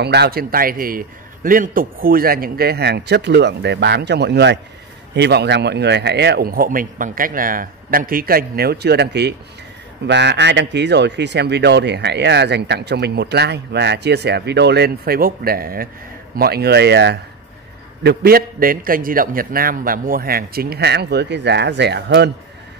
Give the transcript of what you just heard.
Đao trên tay thì liên tục khui ra những cái hàng chất lượng để bán cho mọi người. Hy vọng rằng mọi người hãy ủng hộ mình bằng cách là đăng ký kênh nếu chưa đăng ký. Và ai đăng ký rồi khi xem video thì hãy dành tặng cho mình một like và chia sẻ video lên Facebook để mọi người được biết đến kênh Di động Nhật Nam và mua hàng chính hãng với cái giá rẻ hơn.